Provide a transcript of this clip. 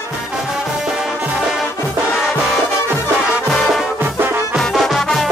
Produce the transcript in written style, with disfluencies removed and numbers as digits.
(no speech)